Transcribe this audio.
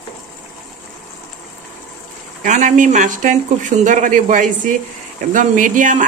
এখন আমি মাছটা খুব সুন্দর করে বয়াইছি, একদম মিডিয়াম।